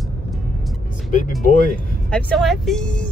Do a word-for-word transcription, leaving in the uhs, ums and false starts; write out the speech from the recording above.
It's baby boy. I'm so happy.